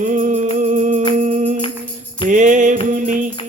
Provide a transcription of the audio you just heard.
దేవుని.